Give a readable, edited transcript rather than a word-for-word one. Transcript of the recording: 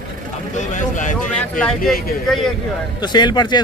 हम दो भैंस लाए थे, एक बेच ली, एक तो सेल परचेज।